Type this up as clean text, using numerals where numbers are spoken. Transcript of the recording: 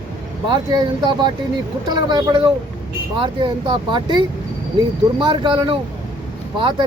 Bharatiya Janata party నీ కుట్రలకు భయపడదు. Bharatiya Janata party నీ దుర్మార్గాలను పాత.